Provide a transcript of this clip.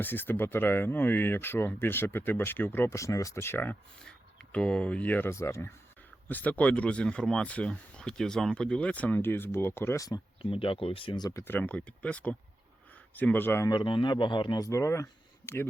Сісти батарею. Ну і якщо більше п'яти бачків кропиш не вистачає, то є резервні. Ось такою, друзі, інформацією хотів з вами поділитися. Надіюсь, було корисно. Тому дякую всім за підтримку і підписку. Всім бажаю мирного неба, гарного здоров'я і до